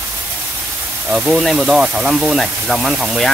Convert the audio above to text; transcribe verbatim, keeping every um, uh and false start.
Ở vôn em vừa đo sáu mươi lăm vôn này, dòng ăn khoảng mười.